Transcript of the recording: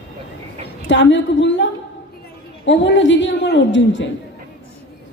তা আমি ওকে বললাম, ও বললো দিদি আমার অর্জুন চাই।